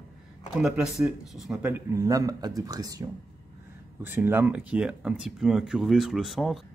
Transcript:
qu'on a placé sur ce qu'on appelle une lame à dépression. Donc c'est une lame qui est un petit peu incurvée sur le centre.